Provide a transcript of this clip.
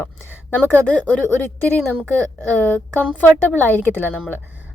നമുക്കത് ഒരു ഇത്തിരി നമുക്ക് കംഫർട്ടബിൾ ആയിരിക്കത്തില്ല നമ്മൾ.